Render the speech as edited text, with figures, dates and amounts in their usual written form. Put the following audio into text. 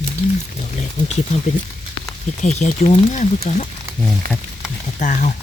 ดอกแรกของคลิปมันเป็นเห็ดไข่เขียวจูมงามคือกันเนาะ แม่นครับ กระตาเฮา